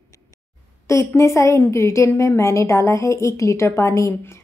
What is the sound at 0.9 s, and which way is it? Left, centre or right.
A woman's voice, left.